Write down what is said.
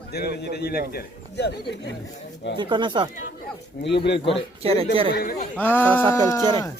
Jëlee ñi dañuy lekk cere. Tu connais ça? Mu yóbbu leen Corée. Cere, cere. Ça s'appelle cere.